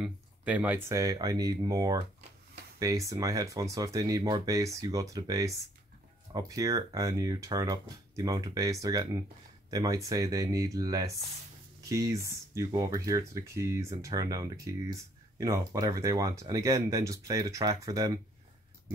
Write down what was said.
They might say, I need more bass in my headphones. So if they need more bass, you go to the bass up here and you turn up the amount of bass they're getting. They might say they need less keys. You go over here to the keys and turn down the keys, you know, whatever they want. And again, then just play the track for them.